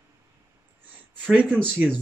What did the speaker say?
Frequency is